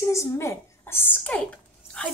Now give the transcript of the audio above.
Is mid. Escape.